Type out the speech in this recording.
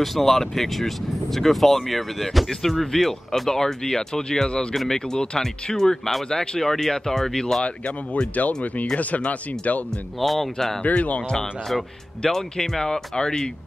Posting a lot of pictures, so go follow me over there. It's the reveal of the RV. I told you guys I was gonna make a little tiny tour. I was actually already at the RV lot. Got my boy Delton with me. You guys have not seen Delton in long time. Very long time. So Delton came out, already